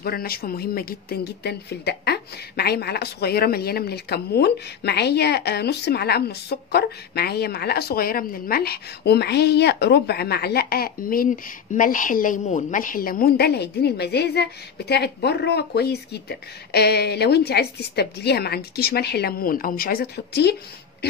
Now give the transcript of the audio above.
الكزبره الناشفه مهمة جدا جدا في الدقة. معايا معلقه صغيرة مليانة من الكمون، معايا نص معلقه من السكر، معايا معلقه صغيرة من الملح، ومعايا ربع معلقه من ملح الليمون. ملح الليمون ده اللي هيديني المزازه بتاعه بره كويس جدا. لو انت عايزه تستبدليها، ما عندكيش ملح الليمون أو مش عايزه تحطيه.